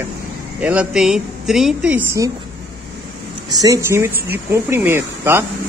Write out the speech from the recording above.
Ela tem 35 centímetros de comprimento, tá?